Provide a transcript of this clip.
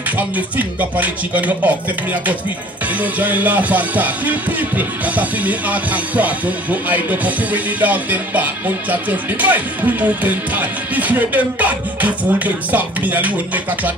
From me finger pon the trigger, no ox if me a go squeeze. Me no join laugh and talk. Kill people that a fi me art and craft. Don't go hide up up when the dog them back. Gunshot of the mind, remove them tie. This way them bad, the fool them soft. Me alone make a chat.